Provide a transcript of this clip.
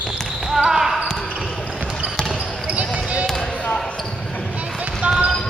次次。